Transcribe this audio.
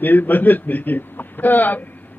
बदलत नाही.